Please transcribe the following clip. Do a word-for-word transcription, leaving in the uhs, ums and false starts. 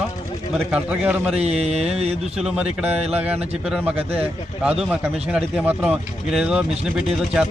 మరి కలెక్టర్ గారు మరి ఏ ఏ దృష్టిలో మరి ఇక్కడ ఇలాగని చెప్పారని మాకైతే కాదు. మా కమిషనర్ అడిగితే మాత్రం ఇక్కడ ఏదో మిషన్ పెట్టి ఏదో చేస్తా.